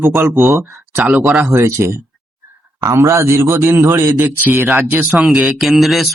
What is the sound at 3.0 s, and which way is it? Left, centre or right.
A man's voice, right.